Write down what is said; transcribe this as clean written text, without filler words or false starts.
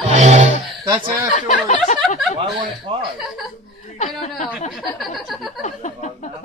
That's afterwards. Why won't it pause? I don't know.